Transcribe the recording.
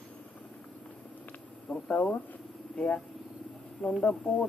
បងទៅផ្ទះនំដើមពោ។